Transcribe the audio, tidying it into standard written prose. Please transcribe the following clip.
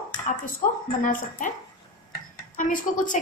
आप इसको बना सकते हैं। हम इसको कुछ